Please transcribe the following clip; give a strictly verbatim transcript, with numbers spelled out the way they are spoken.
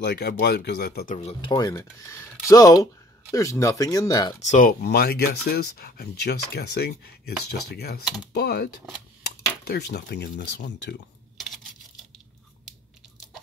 Like, I bought it because I thought there was a toy in it. So there's nothing in that. So my guess is, I'm just guessing, it's just a guess, but there's nothing in this one too.